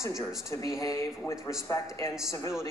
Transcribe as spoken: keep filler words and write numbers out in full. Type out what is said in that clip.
Passengers to behave with respect and civility.